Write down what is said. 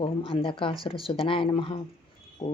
ఓం అంధకాసురసుదనాయ నమః.